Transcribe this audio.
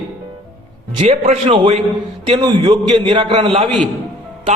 જે પ્રશ્ન હોય તેનું યોગ્ય નિરાકરણ લાવી.